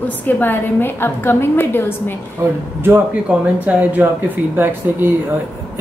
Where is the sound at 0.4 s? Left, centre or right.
Left.